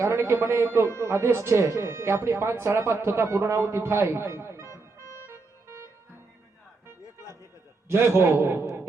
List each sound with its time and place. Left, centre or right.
0.0 s speech: right
5.3 s music: right
7.9 s speech: right